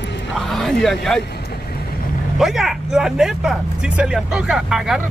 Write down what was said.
Ay, ay, ay. Oiga, la neta, si se le antoja, agarra.